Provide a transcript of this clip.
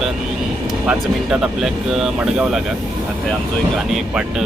5 मिनिटात आपल्याक मडगाव लागा. आता आमचो एक आनी एक पार्टनर.